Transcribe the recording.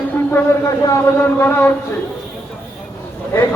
নেতৃত্বদের কাছে আবেদন করা হচ্ছে। এই।